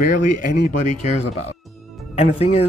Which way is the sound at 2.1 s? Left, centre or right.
Left.